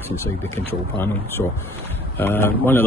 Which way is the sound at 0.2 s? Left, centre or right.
Centre.